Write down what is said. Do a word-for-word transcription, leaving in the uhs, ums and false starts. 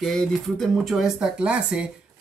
Que disfruten mucho esta clase.